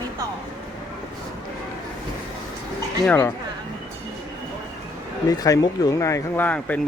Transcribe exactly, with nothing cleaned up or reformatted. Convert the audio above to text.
นี่ต่อ เนี่ยเหรอ มีไข่มุกอยู่ข้างในข้างล่างเป็น